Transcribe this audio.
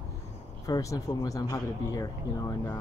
First and foremost, I'm happy to be here, you know, and